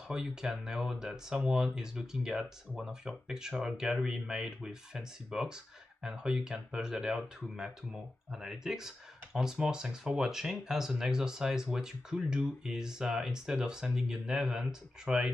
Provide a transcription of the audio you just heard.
How you can know that someone is looking at one of your picture gallery made with fancyBox, and how you can push that out to Matomo Analytics. Once more, thanks for watching. As an exercise, what you could do is instead of sending an event, try